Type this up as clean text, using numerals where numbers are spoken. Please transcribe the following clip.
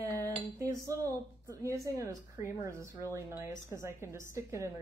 And these little, using it as creamers is really nice because I can just stick it in the